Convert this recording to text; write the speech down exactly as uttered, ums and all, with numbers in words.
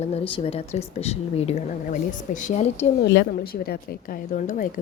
ഇന്നൊരു Shivaratri special video ആണ്. അങ്ങനെ വലിയ സ്പെഷ്യാലിറ്റി ഒന്നുമില്ല. നമ്മൾ ശിവരാത്രിയൊക്കെ ആയതുകൊണ്ട് വൈകുന്നേരം.